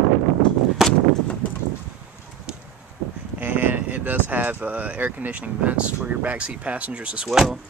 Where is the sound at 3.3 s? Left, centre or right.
Right.